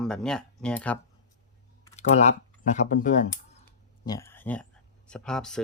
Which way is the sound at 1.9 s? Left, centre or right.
Left.